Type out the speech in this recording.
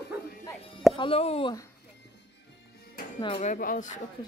Hallo. Nou, we hebben alles opgezet.